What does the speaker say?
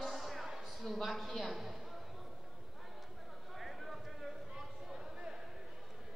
Slovakia.